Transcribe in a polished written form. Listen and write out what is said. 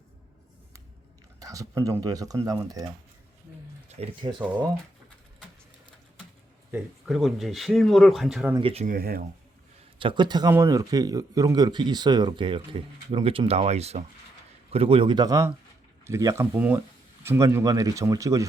5번 정도에서 끝나면 돼요. 자, 이렇게 해서 그리고 이제 실물을 관찰하는 게 중요해요. 자, 끝에 가면 이렇게 이런 게 이렇게 있어요. 이렇게 이런 게 좀 나와 있어. 그리고 여기다가 이렇게 약간 보면 중간중간에 이렇게 점을 찍어.